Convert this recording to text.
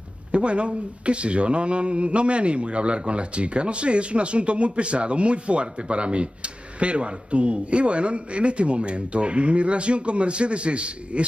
Y bueno, qué sé yo, no me animo a ir a hablar con las chicas. No sé, es un asunto muy pesado, muy fuerte para mí. Pero Artú... Y bueno, en este momento, mi relación con Mercedes es